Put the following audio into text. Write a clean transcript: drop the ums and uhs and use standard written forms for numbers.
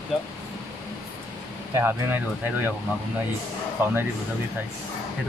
喺下邊呢度睇到有紅馬館可以放低啲部手機睇，睇到。